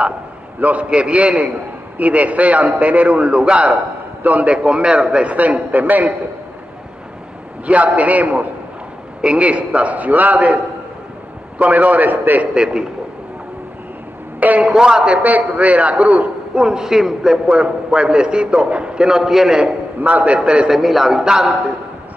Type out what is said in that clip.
Los que vienen y desean tener un lugar donde comer decentemente, ya tenemos en estas ciudades comedores de este tipo. En Coatepec, Veracruz, un simple pueblecito que no tiene más de 13,000 habitantes.